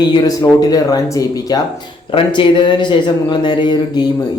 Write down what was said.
ഈ ഒരു സ്ലോട്ടിൽ run ചെയ്യിപ്പിക്കാം. Run ചെയ്തതിന് ശേഷം നിങ്ങൾ നേരെ ഈ ഒരു ഗെയിം